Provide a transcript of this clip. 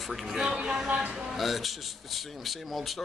Freaking game. It's just the same old story.